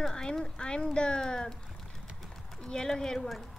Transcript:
I'm the yellow hair one.